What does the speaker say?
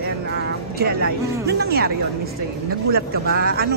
And Jelay. Nung nangyari yon, Miss Jane, nagulat ka ba? Ano?